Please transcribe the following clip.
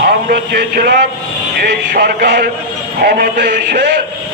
আমরা চেয়েছিলাম এই সরকার ক্ষমতায় এসে।